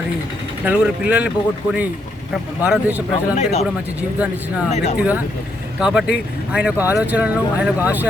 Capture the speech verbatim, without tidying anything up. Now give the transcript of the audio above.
మరి నలుగురు పిల్లల్ని పోగొట్టుకొని ప్ర- భారతదేశ ప్రజలందరికీ కూడా మంచి జీవితాన్ని ఇచ్చిన వ్యక్తిగా కాబట్టి ఆయన యొక్క ఆలోచనలను, ఆయన యొక్క ఆశ.